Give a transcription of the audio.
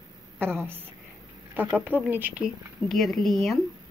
раз. Так, а пробнички Герлен.